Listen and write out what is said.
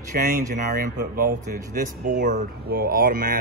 Change in our input voltage, this board will automatically.